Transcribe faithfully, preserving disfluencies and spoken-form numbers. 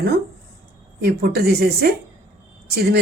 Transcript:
ఈ పొట్టు తీసేసి చిదిమే.